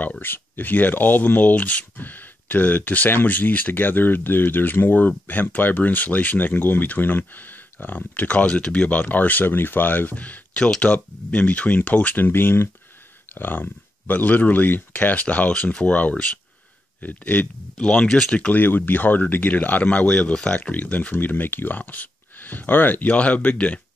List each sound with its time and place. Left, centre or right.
0.2 s speech: left
12.3 s speech: left
17.7 s speech: centre
18.5 s speech: left